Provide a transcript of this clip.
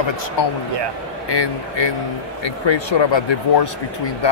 Of its own. Yeah. And create sort of a divorce between that.